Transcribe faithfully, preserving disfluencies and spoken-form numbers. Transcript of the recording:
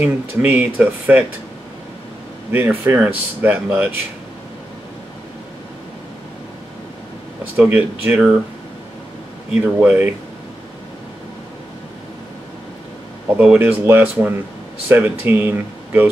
Seem to me to affect the interference that much. I still get jitter either way, although it is less when seventeen goes.